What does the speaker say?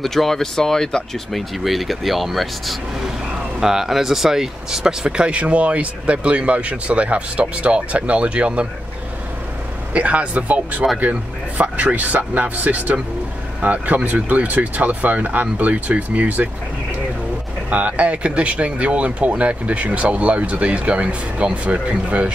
The driver's side, that just means you really get the armrests. And as I say, specification wise, they're BlueMotion, so they have stop-start technology on them. It has the Volkswagen factory sat-nav system. Comes with Bluetooth telephone and Bluetooth music. Air conditioning, the all-important air conditioning. We sold loads of these gone for conversion.